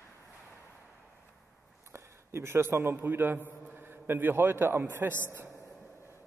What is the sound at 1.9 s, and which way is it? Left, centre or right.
A man's voice, right.